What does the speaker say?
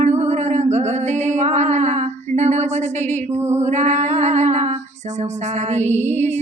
पांडुरंग देवाला, नवस विठुरायाला, संसारी.